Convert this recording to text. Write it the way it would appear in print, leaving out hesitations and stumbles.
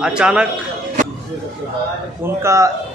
अचानक उनका।